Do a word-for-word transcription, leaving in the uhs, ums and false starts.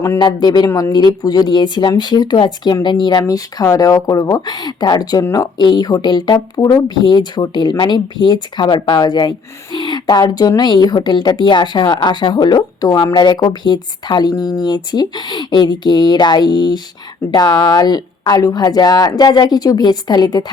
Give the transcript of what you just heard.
জগন্নাথ দেবের মন্দিরে পুজো দিয়েছিলাম, সেহেতু আজকে আমরা নিরামিষ খাওয়া দাওয়া করব। তার জন্য এই হোটেলটা পুরো ভেজ হোটেল, মানে ভেজ খাবার পাওয়া যায়, তার জন্য এই হোটেলটাতেই আসা আসা হলো। তো আমরা দেখো ভেজ থালি নিয়ে নিয়েছি, এদিকে রাইস, ডাল, আলু ভাজা, যা যা কিছু ভেজ থালিতে।